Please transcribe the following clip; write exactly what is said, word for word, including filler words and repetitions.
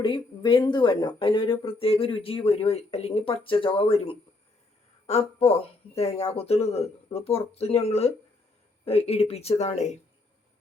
കൂടി വെന്ത് വരണം. അതിനൊരു പ്രത്യേക രുചി വരും, അല്ലെങ്കിൽ പച്ച ചുവ വരും. അപ്പോൾ തേങ്ങാ കൊത്തുള്ളത് അത് പുറത്ത് ഞങ്ങൾ ഇടിപ്പിച്ചതാണേ.